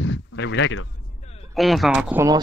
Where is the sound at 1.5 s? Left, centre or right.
Centre.